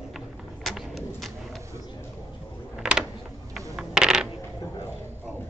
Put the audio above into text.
Oh.